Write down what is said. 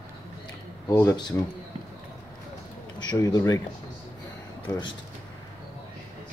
Hold up, Simo. I'll show you the rig first.